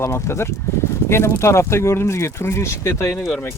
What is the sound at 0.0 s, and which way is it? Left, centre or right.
Speech, left.